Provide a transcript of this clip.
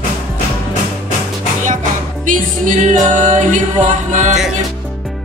Bismillahirrahmanirrahim.